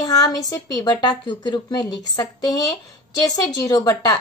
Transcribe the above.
यहाँ हम इसे P बटा Q के रूप में लिख सकते हैं, जैसे 0 बटा।